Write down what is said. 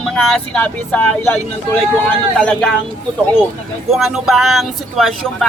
Mga sinabi sa ilalim ng tulay kung ano talaga ang totoo, kung ano ba ang sitwasyon.